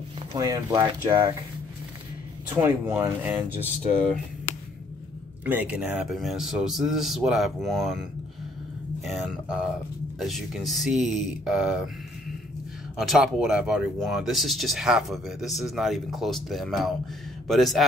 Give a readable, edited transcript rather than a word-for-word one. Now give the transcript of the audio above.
Playing blackjack 21 and just making it happen, man. So this is what I've won, and as you can see, on top of what I've already won, this is just half of it. This is not even close to the amount, but it's